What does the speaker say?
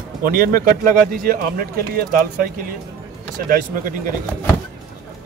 Onion में cut लगा दीजिए आमलेट के लिए, दाल फ्राई के लिए, इसे डाइस में कटिंग करेंगे।